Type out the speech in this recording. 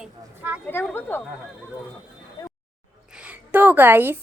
তো গাইস,